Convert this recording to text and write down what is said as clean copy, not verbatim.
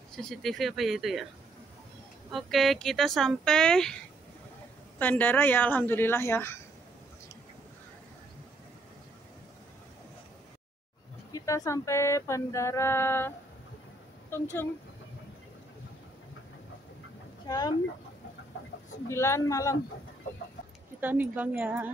CCTV apa ya itu ya? Oke, kita sampai bandara ya, alhamdulillah ya. Kita sampai bandara Tung Chung jam 9 malam. Kita nimbang ya.